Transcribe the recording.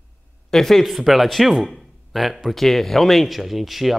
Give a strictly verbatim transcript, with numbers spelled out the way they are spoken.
Efeito superlativo, né? Porque realmente a gente